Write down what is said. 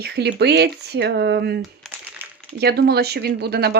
Хлібець. Я думала, що він буде набагато.